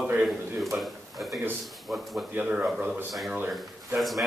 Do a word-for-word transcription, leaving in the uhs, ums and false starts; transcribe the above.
What they're able to do, but I think it's what, what the other uh, brother was saying earlier, that it's a matter.